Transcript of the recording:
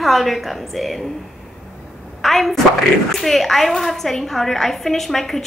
Powder comes in. I'm fine. I don't have setting powder. I finished my